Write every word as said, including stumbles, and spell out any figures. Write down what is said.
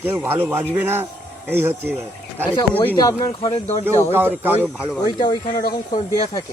কেউ ভালোবাসবে না, এই হচ্ছে ব্যাপার। তাহলে কোনোদিন আচ্ছা, ওইটা আপনার ঘরের দরজা, ওইটা- কেউ কারো- কারো ওই- ভালোবাসবে ওইটা ওইখানে ওরকম দেয়া থাকে।